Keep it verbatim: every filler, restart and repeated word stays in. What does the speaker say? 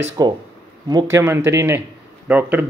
को मुख्यमंत्री ने डॉक्टर।